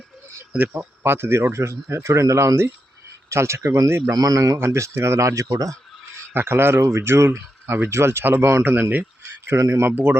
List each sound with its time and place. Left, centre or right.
0.5 s speech: right
4.1 s a man's voice: right
4.6 s a man's voice: right
6.3 s speech: right
9.6 s speech: right
9.9 s speech: right